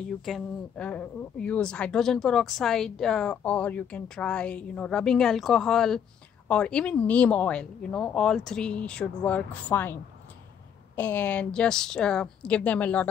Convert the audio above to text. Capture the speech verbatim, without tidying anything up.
You can uh, use hydrogen peroxide, uh, or you can try, you know, rubbing alcohol, or even neem oil. You know, all three should work fine. And just uh, give them a lot.